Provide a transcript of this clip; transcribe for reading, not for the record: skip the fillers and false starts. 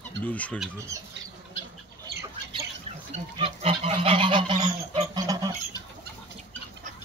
Görüşmek üzere.